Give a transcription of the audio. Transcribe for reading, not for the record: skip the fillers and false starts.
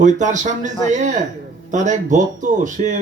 ওই তার সামনে যাইয়ে তার এক ভক্ত, সে।